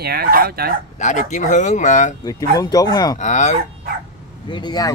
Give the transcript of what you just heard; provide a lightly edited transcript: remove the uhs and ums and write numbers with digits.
Nhà sao trời? Đã đi kiếm hướng mà. Đi kiếm hướng trốn ha. Ờ. Đi ra.